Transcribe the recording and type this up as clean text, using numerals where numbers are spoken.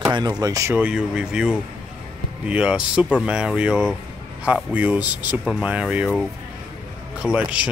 Kind of like show you, review the Super Mario Hot Wheels Super Mario collection.